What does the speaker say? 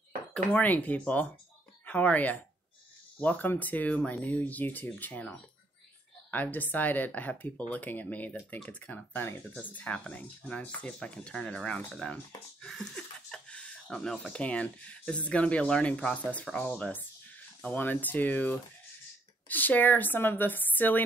Good morning, people. How are you? Welcome to my new YouTube channel. I've decided I have people looking at me that think it's kind of funny that this is happening, and I see if I can turn it around for them. I don't know if I can. This is going to be a learning process for all of us. I wanted to share some of the silly